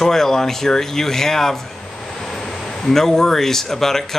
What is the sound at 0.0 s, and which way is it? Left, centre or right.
A man's voice, centre.